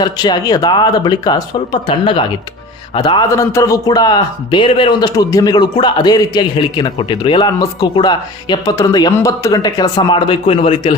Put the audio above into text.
ಚರ್ಚೆಯಾಗಿ ಅದಾದ ಬಳಿಕ ಸ್ವಲ್ಪ ತಣ್ಣಗಾಗಿತ್ತು. ಅದಾದ ನಂತರವೂ ಕೂಡ ಬೇರೆ ಬೇರೆ ಒಂದಷ್ಟು ಉದ್ಯಮಿಗಳು ಕೂಡ ಅದೇ ರೀತಿಯಾಗಿ ಹೇಳಿಕೆಯನ್ನು ಕೊಟ್ಟಿದ್ರು. ಎಲಾನ್ ಮಸ್ಕ್ ಕೂಡ 70ರಿಂದ 80 ಗಂಟೆ ಕೆಲಸ ಮಾಡಬೇಕು ಎನ್ನುವ ರೀತಿಯಲ್ಲಿ.